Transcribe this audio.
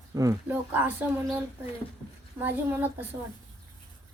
लोक असं म्हणायला पाहिजे, माझ्या मनात असं वाटतं.